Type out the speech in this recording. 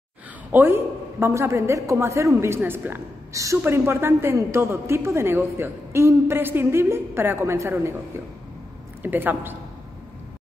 Hoy vamos a aprender cómo hacer un business plan. Súper importante en todo tipo de negocio, imprescindible para comenzar un negocio. Empezamos.